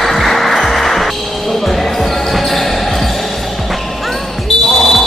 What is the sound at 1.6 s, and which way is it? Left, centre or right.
Basketball bounce, centre.